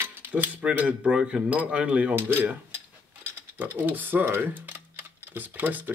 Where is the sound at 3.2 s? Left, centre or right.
Right.